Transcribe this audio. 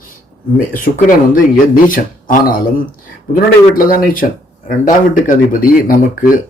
சுக்கிரன் வந்து இங்கே நீச்சன், ஆனாலும் புதனுடைய வீட்டில் தான் நீச்சன். ரெண்டாம் வீட்டுக்கு அதிபதி நமக்கு.